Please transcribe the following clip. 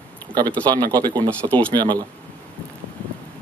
Kun kävitte Sannan kotikunnassa Tuusniemellä.